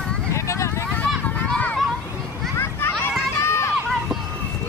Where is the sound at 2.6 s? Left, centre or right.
Left.